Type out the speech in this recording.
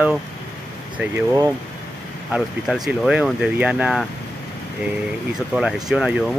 Se llevó al hospital Siloé, donde Diana hizo toda la gestión, ayudó.